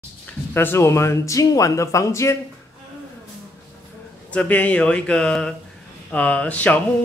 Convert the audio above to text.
这是我们今晚的房间，这边有一个小木。